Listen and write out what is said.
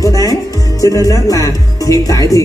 Có đáng. Cho nên đó là hiện tại thì.